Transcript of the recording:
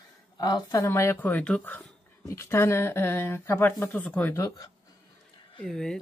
6 tane maya koyduk. 2 tane kabartma tozu koyduk. Evet.